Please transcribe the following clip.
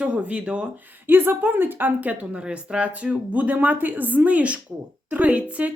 Цього відео і заповнить анкету на реєстрацію, буде мати знижку 30.